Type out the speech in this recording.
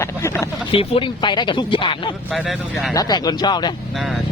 ซีฟู้ดนี่ไปได้กับทุกอย่างนะ ไปได้ทุกอย่าง แล้วแต่คนชอบนะ น่า